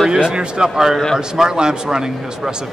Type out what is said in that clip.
We're using your stuff. Our smart lamp's running Espressif.